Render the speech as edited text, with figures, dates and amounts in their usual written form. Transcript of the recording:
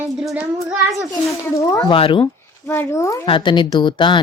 దృఢముగా చెప్పినప్పుడు వారు వారు అతని దూత.